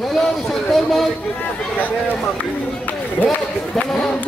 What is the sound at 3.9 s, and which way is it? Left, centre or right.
Speech, centre.